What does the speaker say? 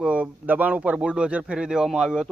દબાણ ઉપર બુલડોઝર ફેરવી દેવામાં આવ્યું હતું.